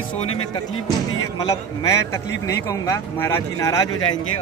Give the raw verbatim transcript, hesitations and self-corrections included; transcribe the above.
सोने में तकलीफ होती है, मतलब मैं तकलीफ नहीं कहूँगा, महाराज जी नाराज़ हो जाएंगे।